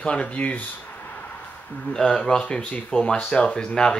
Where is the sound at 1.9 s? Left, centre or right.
Centre.